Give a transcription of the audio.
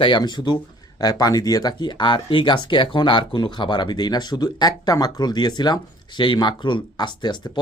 তাই আমি শুধু পানি দিয়ে থাকি। আর এই গাছকে এখন আর কোনো খাবার আমি দিই না, শুধু একটা মাকরুল দিয়েছিলাম, সেই মাকরুল আস্তে আস্তে।